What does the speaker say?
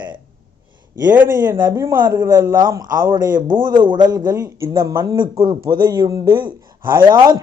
ஏனைய நபிமார்களெல்லாம் அவருடைய பூத உடல்கள் இந்த மண்ணுக்குள் புதையுண்டு ஹயாத்.